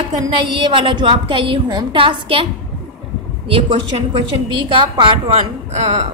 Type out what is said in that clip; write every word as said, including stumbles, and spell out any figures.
करना, ये वाला जो आपका ये होम टास्क है, ये question question B का पार्ट वन।